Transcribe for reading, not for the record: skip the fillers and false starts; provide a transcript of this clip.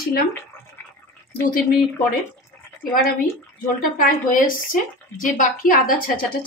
ছিলাম 2-3 মিনিট পরে। এবার আমি ঝোলটা প্রায় হয়ে এসছে, যে বাকি আদা ছেঁচাটা।